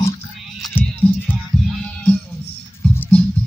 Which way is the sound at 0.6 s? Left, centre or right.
Centre.